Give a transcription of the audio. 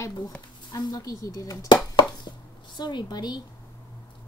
Eyeball. I'm lucky he didn't. Sorry, buddy.